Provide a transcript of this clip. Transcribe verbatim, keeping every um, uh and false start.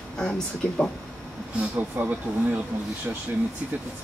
המשחקים פה. מבחינת ההופעה בטורניר, את מרגישה שמיצית את עצמך?